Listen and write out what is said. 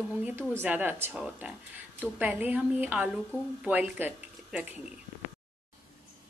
होंगे तो वो ज़्यादा अच्छा होता है। तो पहले हम ये आलू को बॉईल करके रखेंगे।